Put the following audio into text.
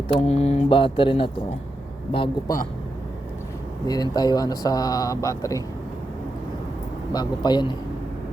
Itong battery na to, bago pa. Hindi rin tayo ano sa battery. Bago pa yan eh.